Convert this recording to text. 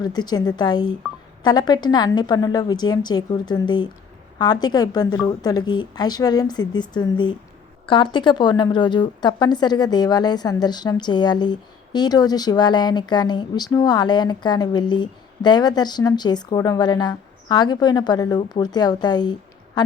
వృద్ధి చెందుతాయి. తలపెట్టిన అన్ని పనుల్లో విజయం చేకూరుతుంది. ఆర్థిక ఇబ్బందులు తొలగి ఐశ్వర్యం సిద్ధిస్తుంది. కార్తీక పౌర్ణమి రోజు తప్పనిసరిగా దేవాలయ సందర్శనం చేయాలి. ఈరోజు శివాలయానికి కానీ విష్ణువు ఆలయానికి కానీ వెళ్ళి దైవ దర్శనం చేసుకోవడం వలన ఆగిపోయిన పనులు పూర్తి అవుతాయి.